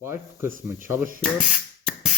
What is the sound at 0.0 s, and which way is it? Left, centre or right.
Speech, centre.